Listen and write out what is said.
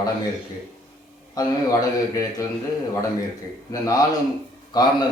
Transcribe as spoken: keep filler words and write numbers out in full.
வடமேற்கு, அது மாதிரி வடகிழக்குலேருந்து வடமேற்கு, இந்த நாலு கார்னர்.